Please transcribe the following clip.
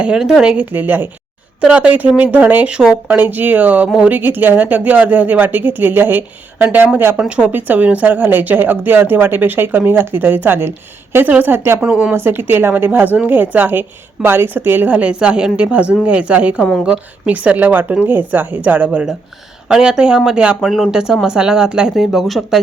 आहे आणि धणे घेतलेले आहे. तर आता इथे मी धणे, शोप आणि जी मोहरी घेतली आहे ना, ती अगदी अर्धे अर्धे वाटी घेतलेली आहे आणि त्यामध्ये आपण शोपी चवीनुसार घालायची आहे. अगदी अर्धे वाटीपेक्षाही कमी घातली तरी चालेल. हे सर्व साहित्य आपण मस्त की तेलामध्ये भाजून घ्यायचं आहे. बारीकसं तेल घालायचं आहे आणि ते भाजून घ्यायचं आहे. खमंग मिक्सरला वाटून घ्यायचं आहे जाडं भरडं. आणि आता ह्यामध्ये आपण लोणच्याचा मसाला घातला आहे, तुम्ही बघू शकता.